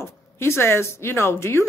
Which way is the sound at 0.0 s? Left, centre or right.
Left.